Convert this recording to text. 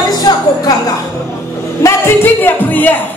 Biso ya kokanga na attitude ya prière.